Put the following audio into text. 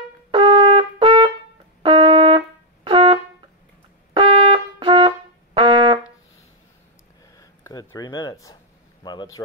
Good, 3 minutes. My lips are